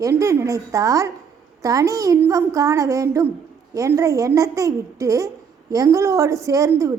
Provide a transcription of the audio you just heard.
என்று நினைத்தால் தனி இன்பம் காண வேண்டும் என்ற எண்ணத்தை விட்டு எங்களோடு சேர்ந்து.